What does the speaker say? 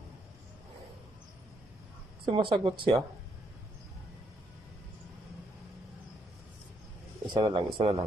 Sumasagot siya. Isa na lang, isa na lang.